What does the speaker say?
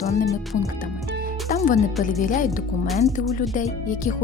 Пунктами. Там вони перевіряють документи у людей, які